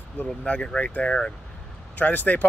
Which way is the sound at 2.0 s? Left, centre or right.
Left.